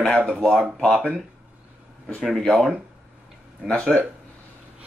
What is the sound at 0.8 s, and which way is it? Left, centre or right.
Speech, centre.